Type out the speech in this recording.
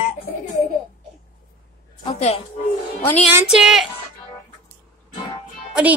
Okay. When you enter, what do you